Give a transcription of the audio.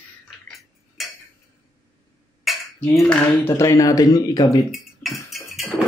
Ngayon ay itatry natin ikabit.